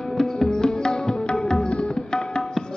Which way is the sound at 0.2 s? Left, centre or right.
Centre.